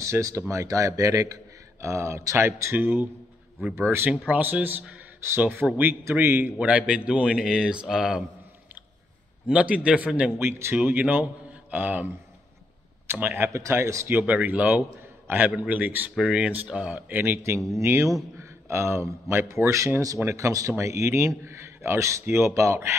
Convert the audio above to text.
Consist of my diabetic type 2 reversing process. So for week 3, what I've been doing is nothing different than week 2, you know. My appetite is still very low. I haven't really experienced anything new. My portions when it comes to my eating are still about